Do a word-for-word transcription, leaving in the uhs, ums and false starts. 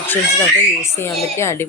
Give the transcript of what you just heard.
ഫംഗ്ഷൻസിനൊക്കെ use ചെയ്യാൻ പറ്റിയ അടിപൊളി.